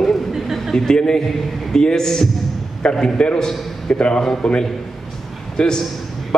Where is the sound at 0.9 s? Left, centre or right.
Centre.